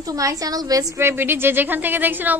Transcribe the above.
To my channel Best Try BD. যে যেখান থেকে দেখছেন।